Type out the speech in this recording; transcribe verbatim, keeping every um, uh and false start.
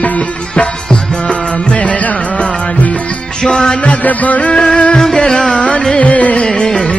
अगा मेहरानी श्वानग बंगराने।